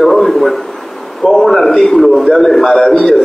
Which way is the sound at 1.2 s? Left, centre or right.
Centre.